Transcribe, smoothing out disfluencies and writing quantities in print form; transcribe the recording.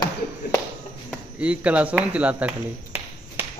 ई classroom चलाता खाली।